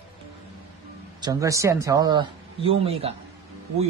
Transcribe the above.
整个线条的优美感无与。